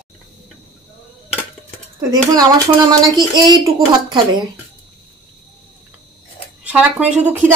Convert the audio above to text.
তো দেখুন আমার সোনা মা নাকি এইটুকু ভাত খাবে, সারাক্ষণই শুধু খিদা।